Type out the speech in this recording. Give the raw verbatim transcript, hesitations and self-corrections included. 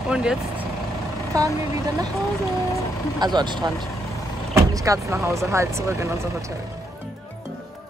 Und jetzt fahren wir wieder nach Hause. Also an den Strand. Nicht ganz nach Hause, halt zurück in unser Hotel.